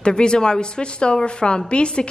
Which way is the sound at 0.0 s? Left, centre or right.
Left.